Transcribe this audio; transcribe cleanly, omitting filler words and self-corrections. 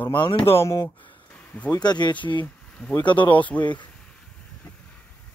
Normalnym domu, dwójka dzieci, dwójka dorosłych.